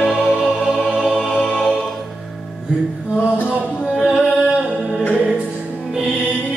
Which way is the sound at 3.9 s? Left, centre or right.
Centre.